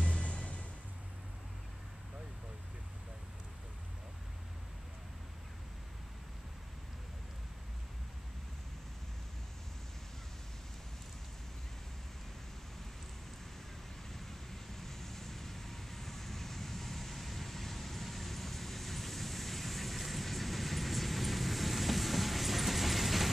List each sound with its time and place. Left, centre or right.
0.0 s music: left
14.1 s vehicle: centre